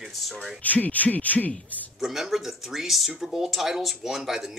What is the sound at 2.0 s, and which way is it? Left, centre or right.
Speech, centre.